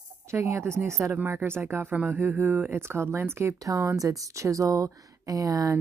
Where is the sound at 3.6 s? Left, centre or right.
Right.